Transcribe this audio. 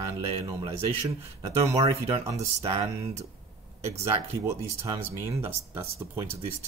And layer normalization. Now, don't worry if you don't understand exactly what these terms mean. That's the point of this